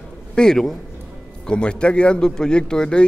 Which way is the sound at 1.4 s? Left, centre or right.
Left.